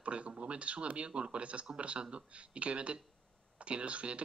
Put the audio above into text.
Porque como comento, es un amigo con el cual estás conversando y que obviamente tiene la suficiente